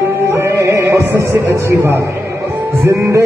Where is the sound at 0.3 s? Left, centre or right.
Right.